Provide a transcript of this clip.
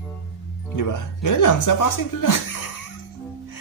Di ba? Ganun lang. Napakasimple lang.